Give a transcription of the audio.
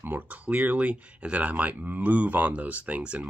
more clearly and that I might move on those things in